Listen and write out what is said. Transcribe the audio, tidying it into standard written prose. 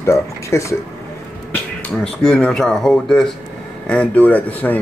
Stuff. Kiss it. Excuse me, I'm trying to hold this and do it at the same